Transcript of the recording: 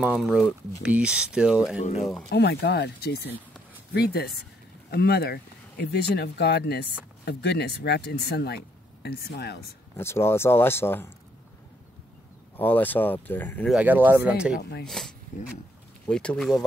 Mom wrote, "Be still and know." Oh my God, Jason. Read this. A mother, a vision of godness, of goodness wrapped in sunlight and smiles. That's all I saw. All I saw up there. And I got a lot of it on tape. Yeah. Wait till we go.